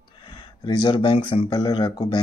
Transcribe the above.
Reserve bank simple repo.